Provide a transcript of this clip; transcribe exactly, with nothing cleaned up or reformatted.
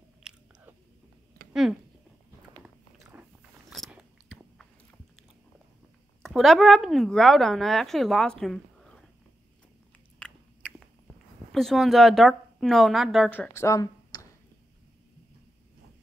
Mm. Whatever happened to Groudon, I actually lost him. This one's uh, Dark, no, not Dartrix. Um,